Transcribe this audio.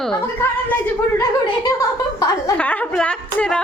আমাকে খারাপ লাগছে ফটোটা করে, খারাপ লাগছে না।